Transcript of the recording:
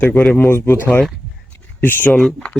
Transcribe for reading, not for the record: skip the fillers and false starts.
করে মজবুত হয়। স্টোন।